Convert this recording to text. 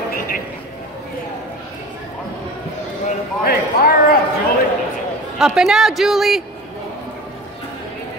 Hey, fire up, Julie. Up and out, Julie.